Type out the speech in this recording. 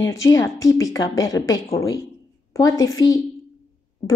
Energia tipică a berbecului poate fi